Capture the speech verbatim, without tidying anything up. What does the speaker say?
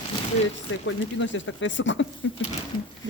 Це, Коль, не підносиш так високо.